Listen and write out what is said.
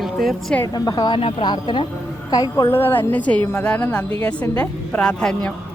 തീർച്ചയായിട്ടും ഭഗവാൻ ആ പ്രാർത്ഥന കൈക്കൊള്ളുക തന്നെ ചെയ്യും. അതാണ് നന്ദികേശന്റെ പ്രാധാന്യം.